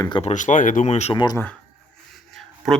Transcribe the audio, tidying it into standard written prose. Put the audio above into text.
Пройшла, я думаю, що можна.